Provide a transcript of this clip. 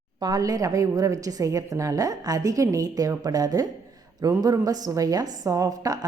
பாலில் ரவையை ஊற வச்சு செய்கிறதுனால அதிக நெய் தேவைப்படாது. ரொம்ப ரொம்ப சுவையாக சாஃப்டாக.